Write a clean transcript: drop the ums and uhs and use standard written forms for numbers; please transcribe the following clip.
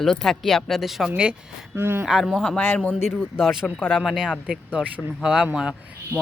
থাকি আপনাদের সঙ্গে। আর মহামায়ার মন্দির দর্শন করা মানে অর্ধেক দর্শন হওয়া।